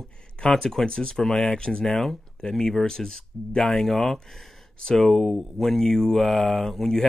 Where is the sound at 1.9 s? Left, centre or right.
Centre.